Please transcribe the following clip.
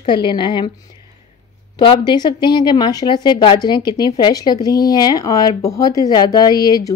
कर लेना है। तो आप देख सकते हैं कि माशाल्लाह से गाजरें कितनी फ्रेश लग रही हैं और बहुत ही ज़्यादा ये।